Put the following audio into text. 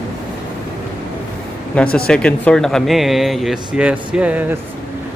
Nasa second floor na kami. Yes, yes, yes.